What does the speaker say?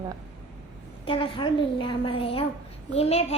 กาลครั้งหนึ่งนานมาแล้ว มีแม่แพะ